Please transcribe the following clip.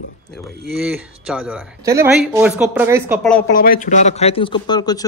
देखो भाई ये चार्ज हो रहा है। चलिए भाई, और इसके ऊपर गाइस कपड़ा वपड़ा भाई छुटा रखा है, तो उसके ऊपर कुछ।